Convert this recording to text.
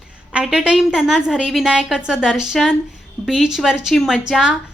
At a time त्यांना झरे विनायकाचं दर्शन, बीचवरची मजा.